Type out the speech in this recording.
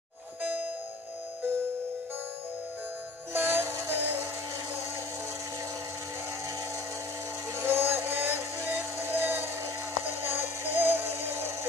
My first love, your every breath that I take.